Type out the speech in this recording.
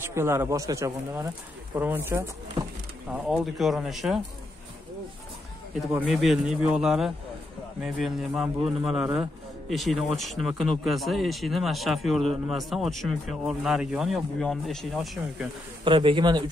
Шпилari boshqacha bunda mana birmuncha oldi ko'rinishi. E'tibor, mebelniy bu yoqlari, mebelniy mana bu nimalari, eshikni ochish nima knopkasi, eshikni mana shofyorni nimasidan ochish mumkin, narigi yon yo bu yonni eshikni ochish mumkin. Пробег i mana.